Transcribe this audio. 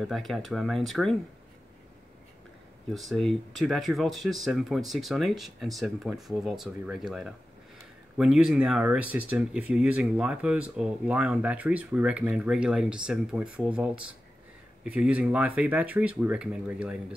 Go back out to our main screen. You'll see two battery voltages, 7.6 on each and 7.4 volts of your regulator. When using the RRS system, if you're using LiPos or Li-ion batteries, we recommend regulating to 7.4 volts. If you're using LiFe batteries, we recommend regulating to